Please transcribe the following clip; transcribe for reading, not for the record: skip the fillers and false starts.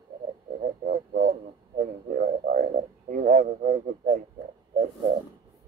Echo Hotel from N0 RNX. You have a very good day, sir. Take care.